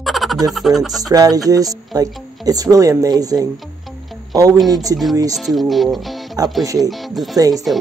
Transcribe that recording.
Different strategies. Like, it's really amazing. All we need to do is to appreciate the things that